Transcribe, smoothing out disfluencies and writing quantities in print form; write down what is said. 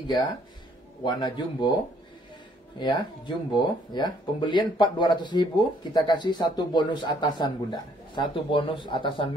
Warna jumbo ya, jumbo ya. Pembelian 4 200.000 kita kasih satu bonus atasan Bunda. Satu bonus atasan.